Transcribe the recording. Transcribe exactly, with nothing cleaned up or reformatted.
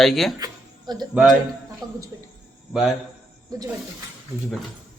బాయ్కి. వద్దు. బాయ్. పాప గుజ్జు పెట్టు. బాయ్. గుజ్జు పెట్టు. గుజ్జు పెట్టు.